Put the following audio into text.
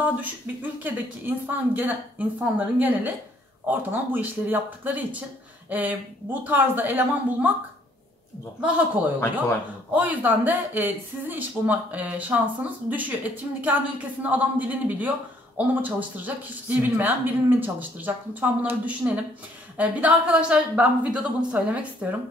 Daha düşük bir ülkedeki insanların geneli ortalama bu işleri yaptıkları için bu tarzda eleman bulmak Zor. Daha kolay oluyor. Ay, kolay. O yüzden de sizin iş bulma şansınız düşüyor. Şimdi kendi ülkesinde adam dilini biliyor. Onu mu çalıştıracak? Hiç dil bilmeyen birini mi çalıştıracak? Lütfen bunları düşünelim. Bir de arkadaşlar, ben bu videoda bunu söylemek istiyorum.